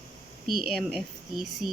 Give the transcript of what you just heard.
PMFTC.